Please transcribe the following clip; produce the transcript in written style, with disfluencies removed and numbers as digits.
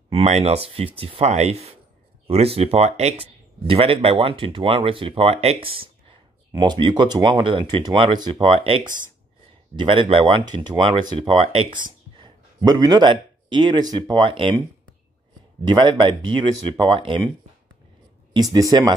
Minus 55 raised to the power x divided by 121 raised to the power x must be equal to 121 raised to the power x divided by 121 raised to the power x. But we know that a raised to the power m divided by b raised to the power m is the same as